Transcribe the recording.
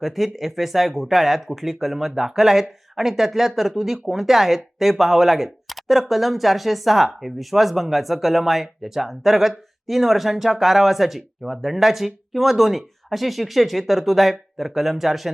कथित FSI घोटाळ्यात कुठली कलमं दाखल आहेत आणि त्यातल्या तरतुदी कोणत्या आहेत ते पाहावं लागेल. तर कलम 406 हे विश्वासभंगाचं कलम आहे, ज्याच्या अंतर्गत 3 वर्षांच्या कारावासाची किंवा दंडाची किंवा दोन्ही अशी शिक्षेची तरतूद आहे. तर कलम 400